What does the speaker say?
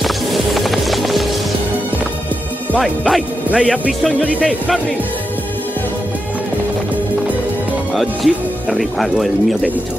Vai, vai! Lei ha bisogno di te, corri! Oggi ripago il mio debito.